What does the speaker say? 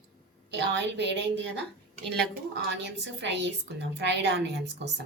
ఈ ఆయిల్ వేడైంది కదా, ఇందులో ఆనియన్స్ ఫ్రై చేసుకుందాం. ఫ్రైడ్ ఆనియన్స్ కోసం.